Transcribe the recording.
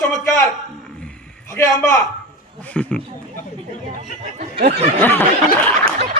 चमत्कार. हगे आंबा.